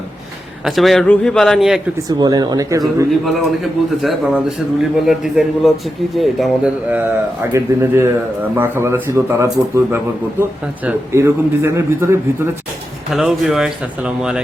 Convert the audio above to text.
আচ্ছা ভাইয়া, রুহিবালা নিয়ে একটু কিছু বলেন। অনেকে রুলিবালা অনেকে বলতে চায়, বাংলাদেশের রুলিবালার ডিজাইন গুলো হচ্ছে কি যে এটা আমাদের আগের দিনে যে মা খালারা ছিল তারা পরতো, ব্যবহার করতো। আচ্ছা। তো এরকম ডিজাইনের ভিতরে ভিতরে। হ্যালো ভিউয়ার্স, আসসালামু আলাইকুম।